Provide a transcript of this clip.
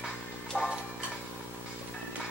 (no speech)